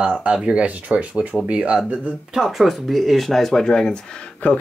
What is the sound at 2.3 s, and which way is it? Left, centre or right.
Speech, centre.